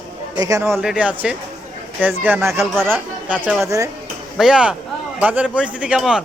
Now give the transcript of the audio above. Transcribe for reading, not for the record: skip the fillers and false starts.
এখানে অলরেডি আছে তেজগাঁ নাখালপাড়া কাঁচা বাজারে। ভাইয়া, বাজারের পরিস্থিতি কেমন?